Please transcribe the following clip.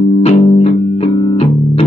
(no speech)